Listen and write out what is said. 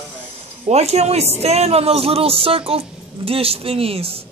Why can't we stand on those little circle dish thingies?